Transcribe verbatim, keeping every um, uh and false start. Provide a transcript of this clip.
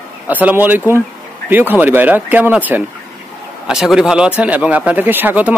আসসালামু আলাইকুম প্রিয় খামারি ভাইরা, কেমন আছেন? আশা করি ভালো আছেন এবং আপনাদেরকে স্বাগতম।